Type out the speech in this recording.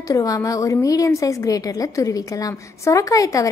துருவாமல் ஒரு medium size கிரேட்டரில் துருவிக்கலாம். சொரக்காயை தவிர.